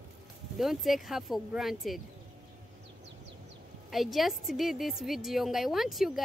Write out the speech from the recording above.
Don't take her for granted. I just did this video and I want you guys.